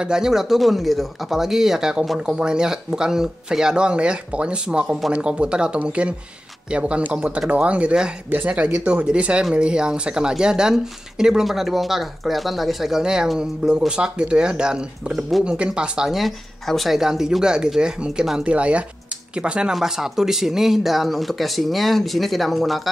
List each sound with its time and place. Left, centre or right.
0.0 s speech: centre